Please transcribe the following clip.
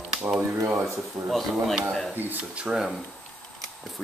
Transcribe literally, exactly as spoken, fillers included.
Well, you realize if we're doing Wasn't like that. that piece of trim, if we.